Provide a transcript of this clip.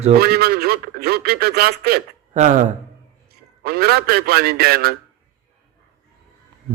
कोणी मग झोपीतच असतेत. हा हा. मग राहतंय पाणी द्यायला.